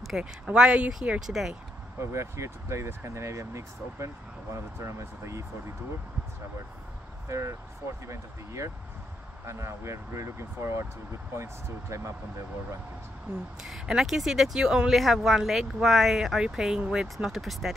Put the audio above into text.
Okay, and why are you here today? Well, we are here to play the Scandinavian Mixed Open, one of the tournaments of the E4D Tour. It's our fourth event of the year, and we are really looking forward to good points to climb up on the world rankings. And I can see that you only have one leg. Why are you playing with not a prosthetic?